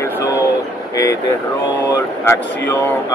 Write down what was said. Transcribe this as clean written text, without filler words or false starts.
Terror, acción,